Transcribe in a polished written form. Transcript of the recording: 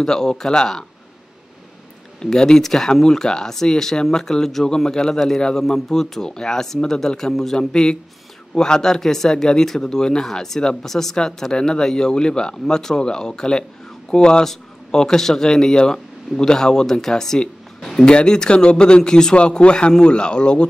Oo kale ah gaadiidka xamuulka. Hase yeeshee, marka la joogo magaalada la yidhaahdo Maputo ee caasimada dalka Mozambique, waxaad arkaysaa gaadiidka dadweynaha sida basaska, tareenada iyo weliba metroga oo kale, kuwaas oo ka shaqeynaya gudaha waddankaasi. Gaadiidkan oo badankiisu ah kuwo xamuul ah oo loogu.